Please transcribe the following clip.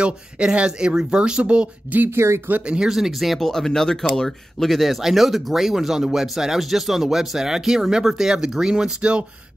It has a reversible deep carry clip, and here's an example of another color. Look at this. I know the gray one's on the website. I was just on the website. I can't remember if they have the green one still.